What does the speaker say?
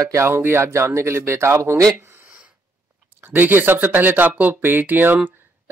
क्या होंगी, आप जानने के लिए बेताब होंगे। देखिए, सबसे पहले तो आपको पेटीएम